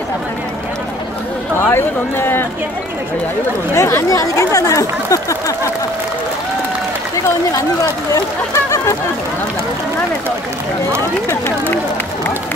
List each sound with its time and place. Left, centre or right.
1.7 s speech: left
3.7 s speech: left
7.5 s speech: left
8.6 s a sound: left